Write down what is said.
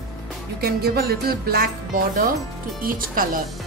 You can give a little black border to each color.